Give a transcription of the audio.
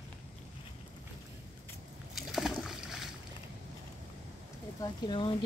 If I can only